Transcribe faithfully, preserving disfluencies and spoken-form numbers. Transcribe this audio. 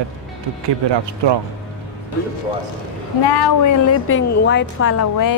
To keep it up strong. Now we're living Whitefella way.